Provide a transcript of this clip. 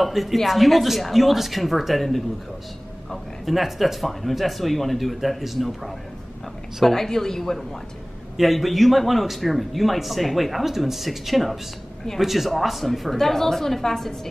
You will just convert that into glucose. Okay. And that's fine. I mean, if that's the way you want to do it, that is no problem. Okay. But ideally you wouldn't want to. Yeah, but you might want to experiment. You might say, wait, I was doing 6 chin-ups, which is awesome for a gal. That was also in a fasted state.